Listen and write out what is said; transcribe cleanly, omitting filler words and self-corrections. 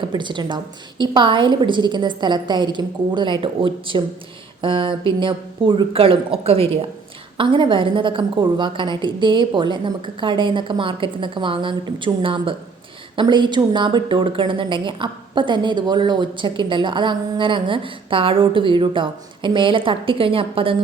പിടിച്ചിട്ടുണ്ടാവും. ഈ പായൽ പിടിച്ചിരിക്കുന്ന സ്ഥലത്തായിരിക്കും കൂടുതലായിട്ട് ഒച്ചും പിന്നെ പുഴുക്കളും ഒക്കെ വരിക. അങ്ങനെ വരുന്നതൊക്കെ നമുക്ക് ഒഴിവാക്കാനായിട്ട് ഇതേപോലെ നമുക്ക് കടയിൽ നിന്നൊക്കെ മാർക്കറ്റിൽ നിന്നൊക്കെ വാങ്ങാൻ കിട്ടും ചുണ്ണാമ്പ്. നമ്മൾ ഈ ചുണ്ണാമ്പ് ഇട്ട് കൊടുക്കണമെന്നുണ്ടെങ്കിൽ അപ്പം തന്നെ ഇതുപോലുള്ള ഒച്ചൊക്കെ ഉണ്ടല്ലോ, അതങ്ങനെ അങ്ങ് താഴോട്ട് വീഴും കേട്ടോ. അതിന് മേലെ തട്ടിക്കഴിഞ്ഞാൽ അപ്പം അതങ്ങ്.